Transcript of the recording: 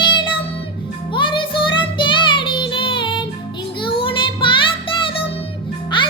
ஒரு சுரம் தேடினேன், இங்கு உன்னை பார்த்ததும்.